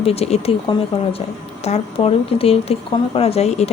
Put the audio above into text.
যে এর থেকে কমে করা যায়, তারপরেও কিন্তু এর থেকে কমে করা যায়। এটা।